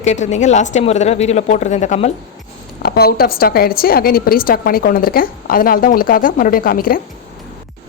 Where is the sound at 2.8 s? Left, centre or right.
Left.